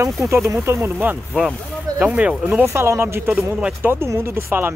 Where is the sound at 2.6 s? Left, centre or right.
Right.